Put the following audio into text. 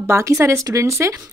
बाकी सारे स्टूडेंट्स से।